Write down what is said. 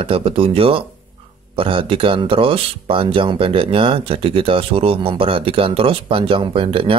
Ada petunjuk, perhatikan terus panjang pendeknya. Jadi kita suruh memperhatikan terus panjang pendeknya.